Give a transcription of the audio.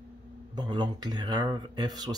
Bon, donc l'erreur F.